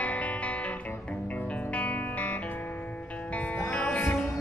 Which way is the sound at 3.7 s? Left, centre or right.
Centre.